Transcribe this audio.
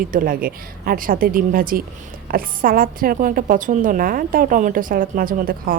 তো লাগে। আর সাথে ডিম ভাজি। আর সালাদ সেরকম একটা পছন্দ না, তাও টমেটো সালাদ মাঝে মধ্যে খাওয়া।